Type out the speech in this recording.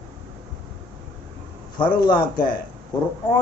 ஃபர்லாக்க. குர்ஆன்.